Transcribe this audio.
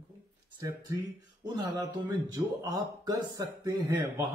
Step 3, उन हालातों में जो आप कर सकते हैं वहां।